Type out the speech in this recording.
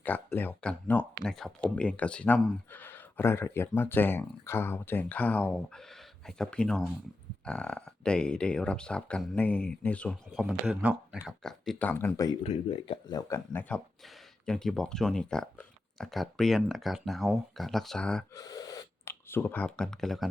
กะแล้วกันเนาะนะครับ ผมเองก็สินำ รายละเอียดมาแจ้งข่าวแจ้งคาว ให้กับพี่น้อง ได้รับทราบกันในส่วนของความบันเทิงเนาะนะครับก็ติดตามกันไปเรื่อยๆกันแล้วกันนะครับ อย่างที่บอกช่วงนี้ก็ อากาศเปลี่ยนอากาศหนาวก็รักษา สุขภาพกันกันแล้วกัน